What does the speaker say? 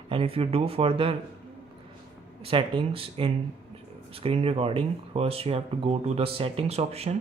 And if you do further settings in screen recording, first you have to go to the settings option.